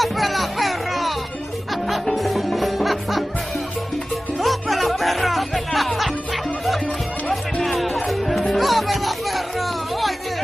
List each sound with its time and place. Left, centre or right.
0.0 s music: centre
4.4 s music: centre